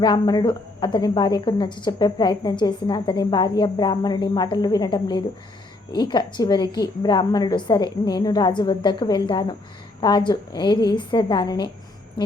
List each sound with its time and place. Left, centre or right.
0.0 s a woman's voice: centre